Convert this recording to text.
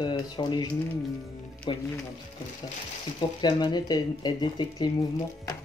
Sur les genoux ou le poignet ou un truc comme ça. C'est pour que la manette elle détecte les mouvements.